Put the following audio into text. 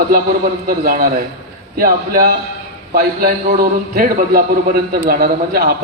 बदलापूरपर्यंत जाणार आहे. ती आपल्या पाईपलाईन रोडवरून थेट बदलापूरपर्यंत जाणार आहे. म्हणजे आपण.